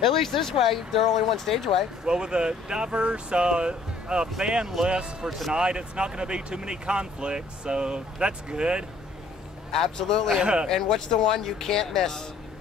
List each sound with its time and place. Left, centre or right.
0.1 s speech: centre
2.0 s speech: right
9.7 s speech: centre
10.3 s speech: right
10.7 s speech: centre